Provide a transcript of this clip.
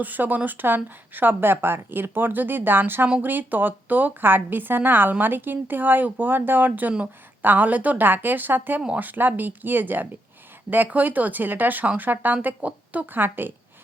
উৎসব অনুষ্ঠান সব ব্যাপার। এরপর যদি দান সামগ্রী, তত্ত্ব, খাট বিছানা, আলমারি কিনতে হয় উপহার দেওয়ার জন্য, তাহলে তো ঢাকের সাথে মশলা বিকিয়ে যাবে। দেখোই তো ছেলেটার সংসার টানতে কত খাটে।